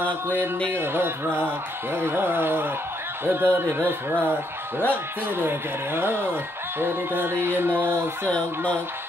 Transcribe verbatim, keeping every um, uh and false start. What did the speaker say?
Rock with me, let's rock. Yeah, yeah. Everybody, let's rock. Rock to the oh, everybody in the cell block.